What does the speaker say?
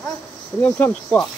Pynngam chon shapoh.